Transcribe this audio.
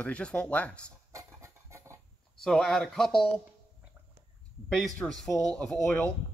They just won't last. So add a couple basters full of oil.